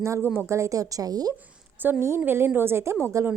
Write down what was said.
14 మొగ్గలు అయితే వచ్చాయి. సో నేను వెళ్ళిన రోజైతే మొగ్గలు.